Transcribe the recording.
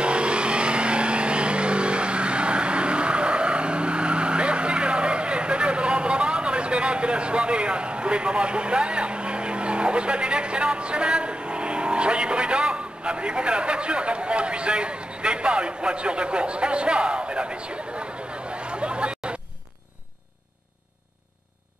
Merci, mesdames et messieurs, d'être venus au Drummond, en espérant que la soirée a trouvé le moment de vous plaire. On vous souhaite une excellente semaine. Soyez prudents. Rappelez-vous que la voiture que vous conduisez n'est pas une voiture de course. Bonsoir, mesdames, messieurs.